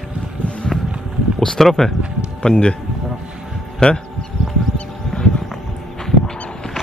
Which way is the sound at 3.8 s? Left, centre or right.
Left.